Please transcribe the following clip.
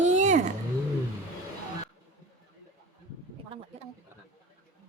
ย